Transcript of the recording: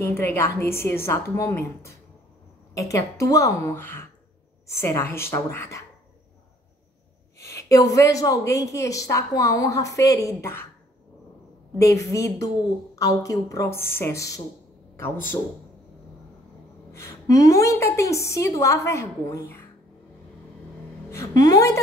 Entregar nesse exato momento é que a tua honra será restaurada. Eu vejo alguém que está com a honra ferida devido ao que o processo causou. Muita tem sido a vergonha. Muita